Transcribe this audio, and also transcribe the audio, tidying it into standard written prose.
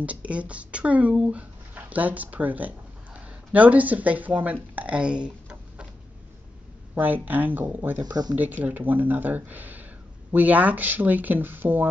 It's true. Let's prove it. Notice if they form a right angle or they're perpendicular to one another, we actually can form